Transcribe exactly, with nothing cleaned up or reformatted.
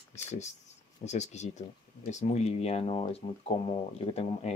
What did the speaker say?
Es, es, es exquisito, es muy liviano, es muy cómodo. Yo que tengo eh,